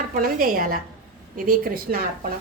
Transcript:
అర్పణం చేయాల. ఇది కృష్ణ అర్పణం.